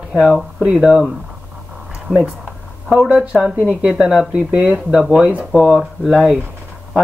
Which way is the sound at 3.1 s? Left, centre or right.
Centre.